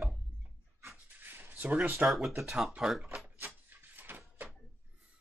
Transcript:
So we're going to start with the top part.